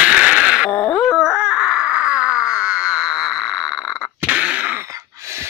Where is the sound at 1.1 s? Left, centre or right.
Centre.